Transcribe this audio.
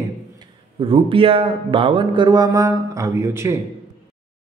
રૂપિયા 52 કરવામાં આવ્યો છે.